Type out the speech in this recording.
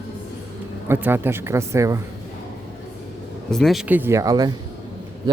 Оця теж красива. Знижки є, але.